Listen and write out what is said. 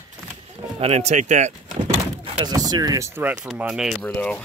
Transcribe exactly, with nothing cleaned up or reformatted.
I didn't take that as a serious threat from my neighbor, though.